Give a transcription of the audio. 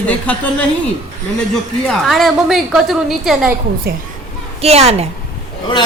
देखा तो नहीं मैंने जो किया. આણે મમ્મી કચરું નીચે નાખ્યું છે કે આને.